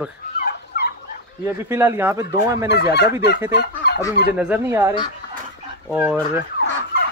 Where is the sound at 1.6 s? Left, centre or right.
Centre.